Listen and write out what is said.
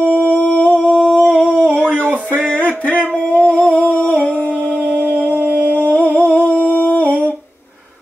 寄せても。